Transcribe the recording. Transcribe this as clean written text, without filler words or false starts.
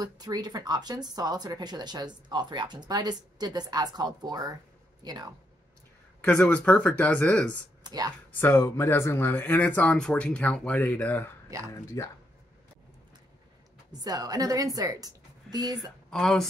With three different options. So I'll insert a picture that shows all three options, but I just did this as called for, you know. Because it was perfect as is. Yeah. So my dad's gonna love it. And it's on 14 count white Aida. Yeah. And yeah. So another insert. These. Oh,